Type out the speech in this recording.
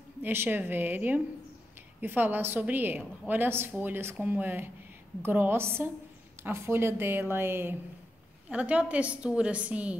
Echeveria e falar sobre ela. Olha as folhas como é grossa. A folha dela é... Ela tem uma textura assim.